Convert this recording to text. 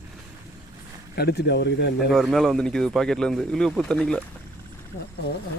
கடிச்சிட்டு அவருக்கு தான். அங்கே அவர் மேலே வந்து நிற்கிது பாக்கெட்லேருந்து. இழுப்பு தண்ணிக்கல.